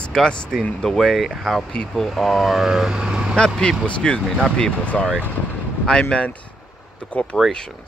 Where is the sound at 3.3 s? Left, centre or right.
Centre.